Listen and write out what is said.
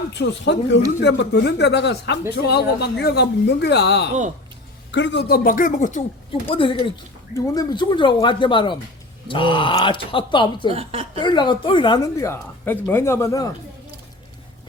상추 손 드는데 뭐 드는 데다가 상추하고 막 이어가 먹는 거야. 그래도 또 막 그래 먹고 쭉쭉 뻗어서 죽은 놈이 죽은 줄 알고 갔지만은 자, 쳤다 하면서 또 일나가 또 일하는 거야. 그래서 뭐냐면은.